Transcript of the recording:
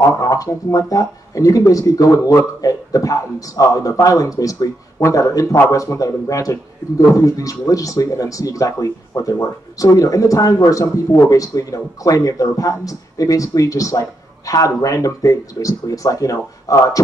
Auction, anything like that. And you can basically go and look at the patents in the filings, basically, ones that are in progress, ones that have been granted. You can go through these religiously and then see exactly what they were. So, in the times where some people were basically, claiming that there were patents, they basically just like had random things, basically. It's like,